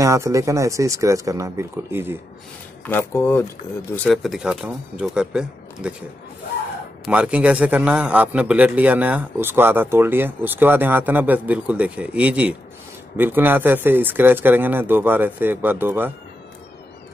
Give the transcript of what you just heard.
यहाँ से लेकर ना ऐसे स्क्रैच करना है, बिल्कुल इजी। मैं आपको दूसरे पे दिखाता हूँ, जोकर पे। देखिए मार्किंग कैसे करना है। आपने ब्लेड लिया नया, उसको आधा तोड़ लिया, उसके बाद यहाँ से ना बस बिल्कुल देखिए इजी, बिल्कुल यहाँ से ऐसे स्क्रैच करेंगे ना, दो बार ऐसे, एक बार दो बार।